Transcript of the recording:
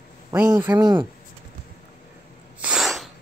Waiting for me.